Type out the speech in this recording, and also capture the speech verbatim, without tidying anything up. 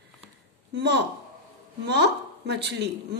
म, म मछली।